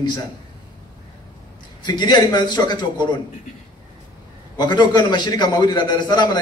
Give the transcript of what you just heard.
Sana. Fikiria limeanzishwa wakati wa ukoloni, wakati ukiwa na mashirika mawili la Dar es Salaam na